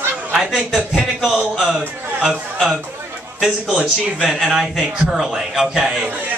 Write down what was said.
I think the pinnacle of physical achievement, and I think curling, okay?